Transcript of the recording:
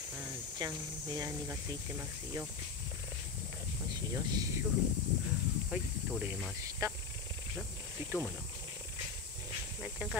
まんちゃん、目やにがついてますよ。よしよし。はい、取れました。あら、水筒もな。まんちゃんか。